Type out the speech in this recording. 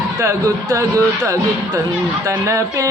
தகு தகு தகு தந்தன.